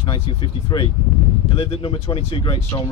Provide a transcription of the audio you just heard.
1953. He lived at number 22 Great Stone